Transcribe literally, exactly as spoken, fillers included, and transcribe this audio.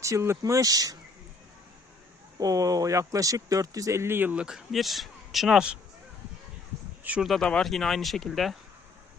Yıllıkmış. O yaklaşık dört yüz elli yıllık bir çınar. Şurada da var yine aynı şekilde.